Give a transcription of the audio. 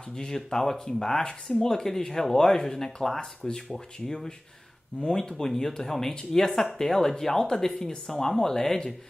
Digital aqui embaixo, que simula aqueles relógios, né, clássicos esportivos. Muito bonito realmente. E essa tela de alta definição AMOLED,